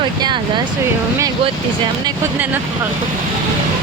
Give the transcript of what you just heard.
ક્યાં જશું એ અમે ગોતી છે, અમને ખુદને નથી મળતું.